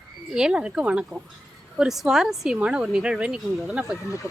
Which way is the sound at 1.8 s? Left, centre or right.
Centre.